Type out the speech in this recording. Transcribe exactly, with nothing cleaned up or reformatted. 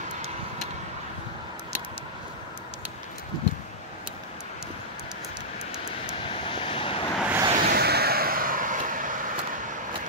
(no speech)